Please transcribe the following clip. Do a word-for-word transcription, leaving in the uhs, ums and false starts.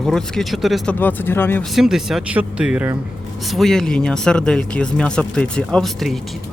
Городський чотириста двадцять грамів сімдесят чотири. Своя лінія сардельки з м'яса птиці австрійки.